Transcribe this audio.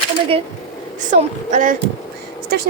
Omega są, ale strasznie.